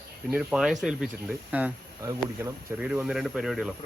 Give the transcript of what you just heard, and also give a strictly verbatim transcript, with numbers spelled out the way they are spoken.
പിന്നെ ഒരു പായസം ഏൽപ്പിച്ചിട്ടുണ്ട്, ആ. അത് കുടിക്കണം. ചെറിയൊരു ഒന്ന് രണ്ട് പരിപാടികളാണ്.